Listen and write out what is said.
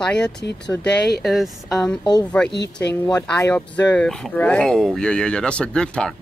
Society today is overeating, what I observed, right? Oh, yeah, that's a good talk.